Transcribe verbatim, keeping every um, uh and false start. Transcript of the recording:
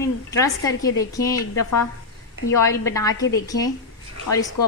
Trust करके देखें, एक दफ़ा ये ऑयल बना के देखें और इसको।